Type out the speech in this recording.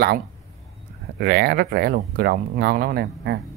Lộng rẻ, rất rẻ luôn, cưa rộng ngon lắm anh em ha.